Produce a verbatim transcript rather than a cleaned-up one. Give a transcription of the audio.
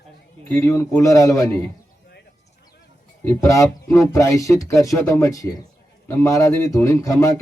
કીડીઓને cooler હાલવાની. એ પ્રાપ્તનું પ્રાયશ્ચિત કરશો તો મટશે ને મારા જેવી ધૂણી ખમા.